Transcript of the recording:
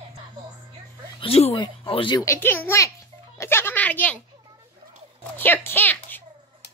Zoo, oh, zoo, it didn't work. Let's check him out again. Here, catch.